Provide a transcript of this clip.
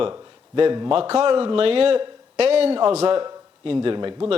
Ve makarnayı en aza indirmek. Bunları